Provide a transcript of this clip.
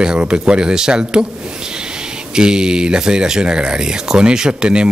Agropecuarios de Salto y la Federación Agraria. Con ellos tenemos